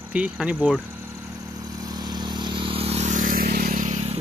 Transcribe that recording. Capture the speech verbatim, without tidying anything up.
ती आणि बोर्ड.